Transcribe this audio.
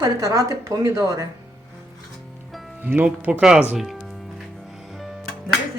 Перетирати помідори. Ну, показуй. Дивіться,